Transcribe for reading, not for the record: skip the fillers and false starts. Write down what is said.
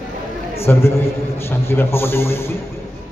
સર્વેને શાંતિ રાખવા માટે વિનંતી.